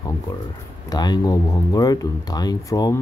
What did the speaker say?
Hunger, dying of hunger 또는 dying from.